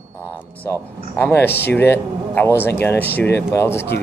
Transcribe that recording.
So I'm going to shoot it. I wasn't going to shoot it, but I'll just give